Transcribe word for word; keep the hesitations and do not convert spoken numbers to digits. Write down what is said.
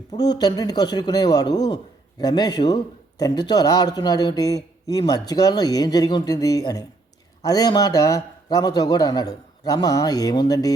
ఎప్పుడూ తండ్రిని కసురుకునేవాడు రమేష్ తండ్రితో అలా ఆడుతున్నాడేమిటి, ఈ మధ్యకాలంలో ఏం జరిగి ఉంటుంది అని. అదే మాట రమతో కూడా అన్నాడు. రమ ఏముందండి?